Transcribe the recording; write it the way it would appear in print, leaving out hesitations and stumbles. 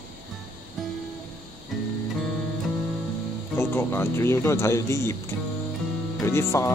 咁國蘭主要都係睇佢啲葉嘅，佢啲花。